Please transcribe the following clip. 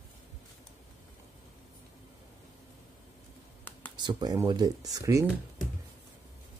Super AMOLED screen.